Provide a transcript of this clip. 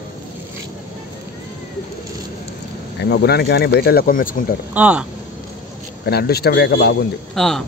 ఆమె గుణానికి కానీ బయట ఎక్కువ మెచ్చుకుంటారు. కానీ అదృష్టం రేఖ బాగుంది.